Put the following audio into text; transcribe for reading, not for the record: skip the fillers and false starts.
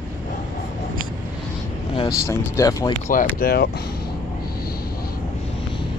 This thing's definitely clapped out.